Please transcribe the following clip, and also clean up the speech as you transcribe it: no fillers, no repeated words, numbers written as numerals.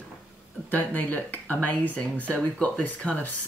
Don't they look amazing? So we've got this kind of